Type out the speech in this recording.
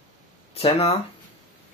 Cena.